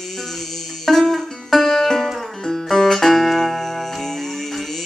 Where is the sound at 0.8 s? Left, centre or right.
Centre.